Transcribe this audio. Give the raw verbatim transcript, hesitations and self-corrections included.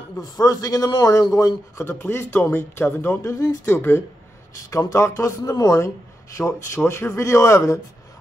The first thing in the morning, I'm going, because the police told me, Kevin, don't do anything stupid. Just come talk to us in the morning. Show, show us your video evidence.